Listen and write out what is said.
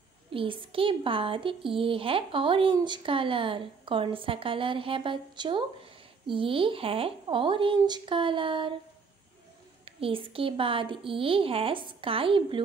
इसके बाद ये है ऑरेंज कलर। कौन सा कलर है बच्चों? ये है ऑरेंज कलर। इसके बाद ये है स्काई ब्लू।